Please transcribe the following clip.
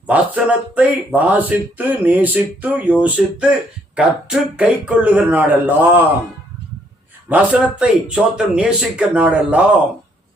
வசனத்தை வாசித்து நேசித்து யோசித்து கற்று கை கொள்ளுகிற நாளெல்லாம், வசனத்தை சோத்திரம் நேசிக்கிற நாளெல்லாம்.